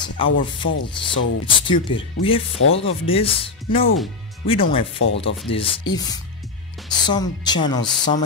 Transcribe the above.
Our fault, so it's stupid. We have fault of this? No, we don't have fault of this. If some channels, some